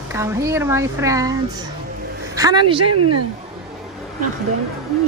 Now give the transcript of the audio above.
Come here my friends. حنان جاي ناخذ.